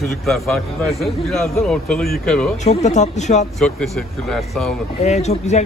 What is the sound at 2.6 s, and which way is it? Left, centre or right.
Speech, left.